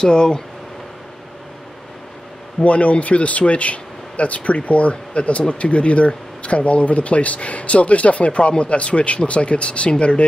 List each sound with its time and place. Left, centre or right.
0.0 s speech: centre
2.6 s speech: left